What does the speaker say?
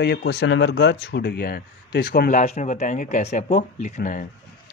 ये question number ग छूट गया है, तो इसको हम लास्ट में बताएंगे कैसे आपको लिखना है।